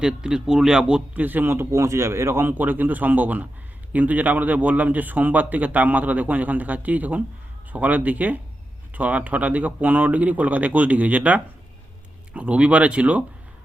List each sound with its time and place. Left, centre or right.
0.0 s a man's voice: centre
1.1 s a man's voice: right
1.5 s a man's voice: right
2.5 s a man's voice: right